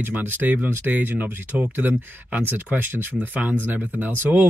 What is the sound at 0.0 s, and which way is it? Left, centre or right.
Speech, right.